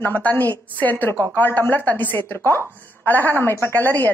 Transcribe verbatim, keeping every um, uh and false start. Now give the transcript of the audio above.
நம்ம தண்ணி சேர்த்துருக்கோம், கால் டம்ளர் தண்ணி சேர்த்துருக்கோம். அழகாக நம்ம இப்போ கிளறி.